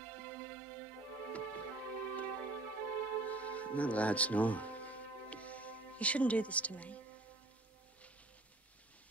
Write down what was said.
Isn't that a loud snore? You shouldn't do this to me.